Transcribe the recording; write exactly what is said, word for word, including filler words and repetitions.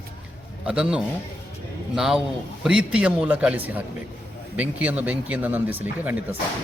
ಅದನ್ನು ನಾವು ಪ್ರೀತಿಯ ಮೂಲಕ ಅಳಿಸಿ ಹಾಕಬೇಕು. ಬೆಂಕಿಯನ್ನು ಬೆಂಕಿಯಿಂದ ನಂದಿಸಲಿಕ್ಕೆ ಖಂಡಿತ ಸಾಧ್ಯ.